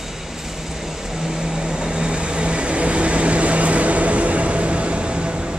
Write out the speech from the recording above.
(no speech)